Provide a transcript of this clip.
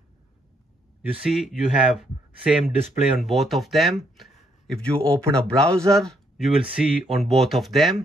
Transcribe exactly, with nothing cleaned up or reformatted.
You see you have same display on both of them. If you open a browser, you will see on both of them.